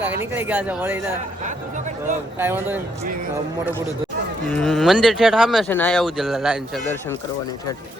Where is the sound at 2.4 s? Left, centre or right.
Centre.